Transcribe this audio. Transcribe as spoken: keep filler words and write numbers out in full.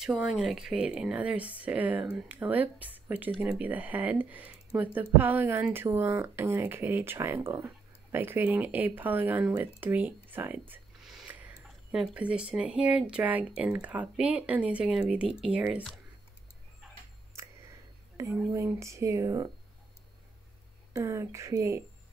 Tool, I'm going to create another um, ellipse, which is going to be the head. And with the polygon tool, I'm going to create a triangle by creating a polygon with three sides. I'm going to position it here, drag and copy, and these are going to be the ears. I'm going to uh, create